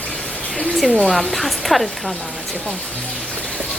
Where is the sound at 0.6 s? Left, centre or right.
Centre.